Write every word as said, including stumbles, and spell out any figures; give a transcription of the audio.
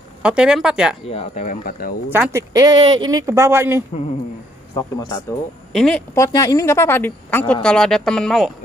O T W empat ya? Iya, O T W empat daun. Cantik. Eh, ini ke bawah ini. Stok cuma satu. Ini potnya ini nggak apa-apa diangkut nah. Kalau ada temen mau.